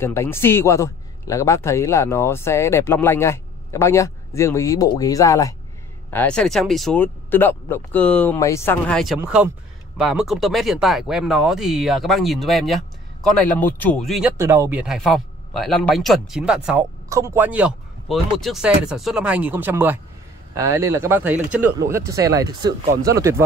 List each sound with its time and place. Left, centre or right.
0.0 s a man's voice: centre